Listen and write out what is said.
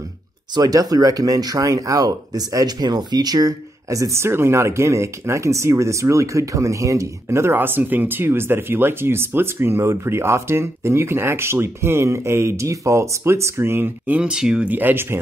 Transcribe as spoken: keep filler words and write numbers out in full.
So I definitely recommend trying out this edge panel feature, as it's certainly not a gimmick, and I can see where this really could come in handy. Another awesome thing too is that if you like to use split screen mode pretty often, then you can actually pin a default split screen into the edge panel.